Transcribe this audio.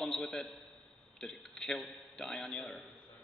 With it? Did it die on you? Or?